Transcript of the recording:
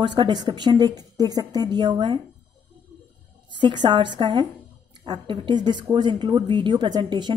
Course का description देख सकते हैं, दिया हुआ है। 6 आवर्स का है। Activities, this course include video presentation.